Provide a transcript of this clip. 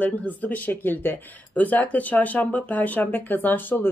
Hızlı bir şekilde özellikle çarşamba, perşembe kazançlı.